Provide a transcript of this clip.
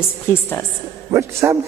Des Priesters. But some